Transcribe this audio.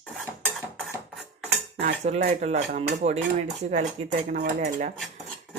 നാച്ചുറലായിട്ടുള്ള കേട്ടോ, നമ്മൾ പൊടി മേടിച്ച് കലക്കി തേക്കണ പോലെയല്ല.